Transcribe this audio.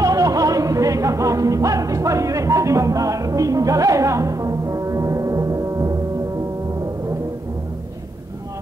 Sono anche capace di farti sparire e di mandarti in galera.